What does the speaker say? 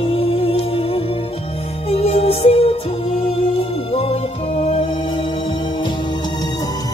燃燒天外去。